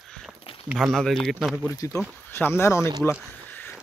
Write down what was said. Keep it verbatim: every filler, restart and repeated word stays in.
ভান্না rail gate নামে পরিচিত। সামনে আর অনেকগুলা।